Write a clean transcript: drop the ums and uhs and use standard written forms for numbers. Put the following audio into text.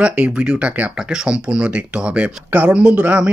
এই ভিডিওটাকে আপনাকে সম্পূর্ণ দেখতে হবে, কারণ বন্ধুরা আমি